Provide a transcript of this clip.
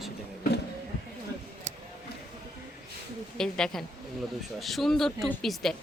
এই দেখেন সুন্দর টু পিস দেখ।